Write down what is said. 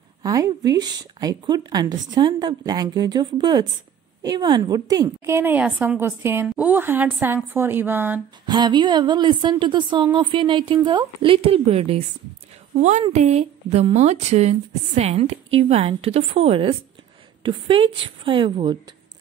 I wish I could understand the language of birds, Ivan would think. Can I ask some question? Who had sang for Ivan? Have you ever listened to the song of a nightingale? Little birdies. One day, the merchant sent Ivan to the forest to fetch firewood.